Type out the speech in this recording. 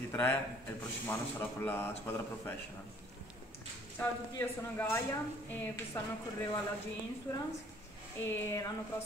23 e il prossimo anno sarò con la squadra professional. Ciao a tutti, io sono Gaia e quest'anno correvo alla G Insurance e l'anno prossimo.